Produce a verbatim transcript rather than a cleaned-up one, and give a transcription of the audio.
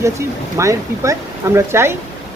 গেছি মায়ের কৃপায়। আমরা চাই।